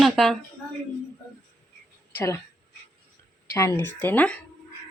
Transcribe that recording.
नका. चला, छान दिसते ना?